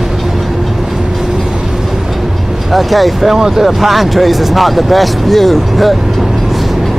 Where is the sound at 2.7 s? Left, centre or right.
Centre.